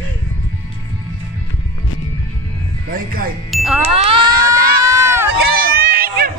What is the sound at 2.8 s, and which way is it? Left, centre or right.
Speech, right.